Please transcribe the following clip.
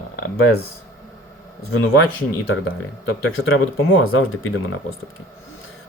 Без звинувачень і так далі. Тобто, якщо треба допомога, завжди підемо на поступки.